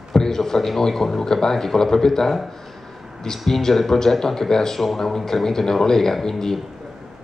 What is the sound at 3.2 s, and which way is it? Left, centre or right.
Speech, centre.